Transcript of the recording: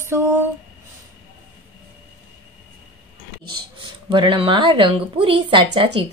વર્ણમાં રંગપુરી સાચા ચિત્રો.